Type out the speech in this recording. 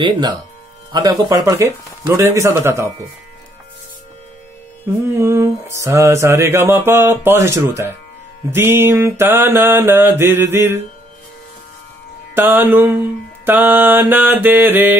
ना। अब मैं आपको पढ़ पढ़ के नोटेशन के साथ बताता हूं आपको। सा सा रे गा मा प, प से शुरू होता है। दीम ता ना ना दिर दिर तानुम ताना दे रे।